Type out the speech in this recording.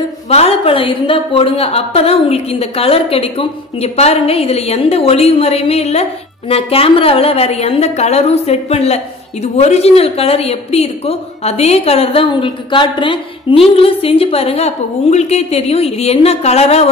வாழைப்பழம் இருந்தா போடுங்க, அப்பதான் உங்களுக்கு இந்த கலர் கிடைக்கும். இங்க பாருங்க, இதுல எந்த ஒளிவு முறையுமே இல்லை. நான் கேமராவில் வேற எந்த கலரும் செட் பண்ணல. இது ஒரிஜினல் கலர் எப்படி இருக்கோ அதே கலர் தான் உங்களுக்கு காட்டுறேன். நீங்களும் செஞ்சு பாருங்க, அப்ப உங்களுக்கே தெரியும் இது என்ன கலரா.